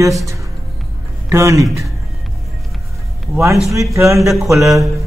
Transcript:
Just turn it. Once we turn the collar,